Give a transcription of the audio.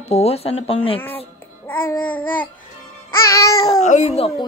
Tapos, ano pang next? Ay, naku.